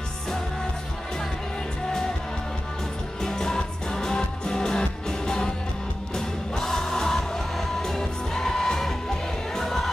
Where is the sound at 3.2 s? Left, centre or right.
Centre.